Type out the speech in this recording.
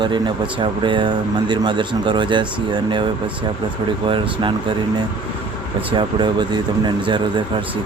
કરીને પછી આપણે મંદિરમાં દર્શન કરવા જઈશું અને હવે પછી આપણે થોડીક વાર સ્નાન કરીને પછી આપણે બધી તમને નજારો દેખાડશી.